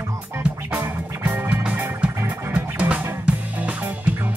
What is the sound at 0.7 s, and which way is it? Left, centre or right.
Music, right.